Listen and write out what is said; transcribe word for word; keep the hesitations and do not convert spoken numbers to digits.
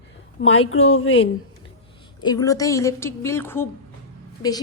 Micro oven, এগুলোতে electric bill খুব বেশি।